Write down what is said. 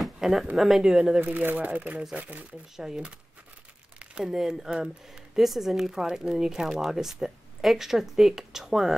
And I may do another video where I open those up and show you. And then this is a new product in the new catalog. It's the extra thick twine.